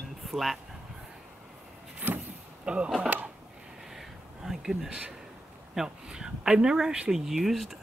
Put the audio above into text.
Flat. Oh wow. My goodness. Now, I've never actually used